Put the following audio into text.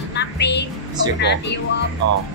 Latte, Singapore. Oh.